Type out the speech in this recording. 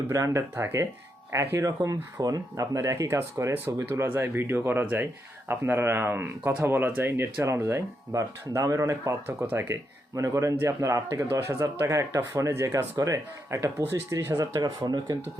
ব্র্যান্ডের থাকে, একই রকম ফোন, আপনার একই কাজ করে, ছবি তোলা যায়, ভিডিও করা যায়, আপনার কথা বলা যায়, নেট চালানো যায়, বাট দামের অনেক পার্থক্য থাকে। মনে করেন যে আপনার 8 থেকে 10 হাজার টাকা একটা ফোনে যে কাজ করে, একটা 25-30 হাজার টাকার ফোনেও কিন্তু।